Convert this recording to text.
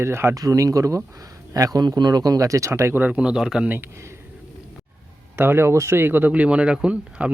Hard pruning করব। এখন কোনো রকম গাছে ছাঁটাই করার কোনো দরকার নেই। তাহলে অবশ্যই এই কথাগুলি মনে রাখুন।